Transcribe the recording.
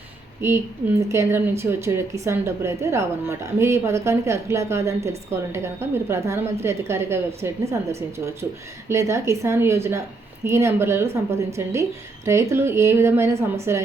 ఈ కేంద్రం నుంచి వచ్చే కిసాన్ డబ్బులు అయితే రావన్నమాట. మీరు ఈ పథకానికి అర్హులా కాదని తెలుసుకోవాలంటే కనుక మీరు ప్రధానమంత్రి అధికారిక వెబ్సైట్ని సందర్శించవచ్చు, లేదా కిసాన్ యోజన ఈ నెంబర్లలో సంప్రదించండి. రైతులు ఏ విధమైన సమస్యలు.